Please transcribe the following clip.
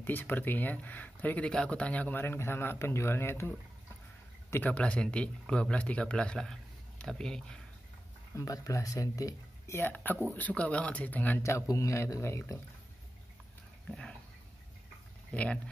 Sepertinya. Tapi ketika aku tanya kemarin sama penjualnya itu 13 cm, 12-13 lah. Tapi ini 14 cm. Ya aku suka banget sih dengan cabungnya itu kayak gitu. Nah, ya kan.